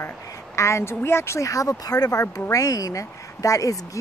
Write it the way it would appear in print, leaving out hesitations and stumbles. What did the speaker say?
And we actually have a part of our brain that is